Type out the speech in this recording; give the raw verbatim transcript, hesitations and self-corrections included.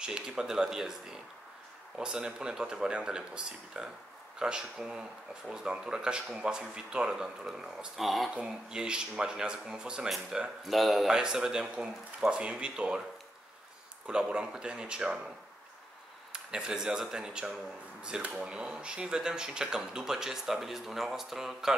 Și echipa de la D S D o să ne pune toate variantele posibile, ca și cum a fost dantură, ca și cum va fi viitoarea dantură dumneavoastră. Aha. Cum ei își imaginează cum a fost înainte. Da, da, da. Hai să vedem cum va fi în viitor. Colaborăm cu tehnicianul, ne frezează tehnicianul zirconiu și vedem și încercăm. După ce stabiliți dumneavoastră care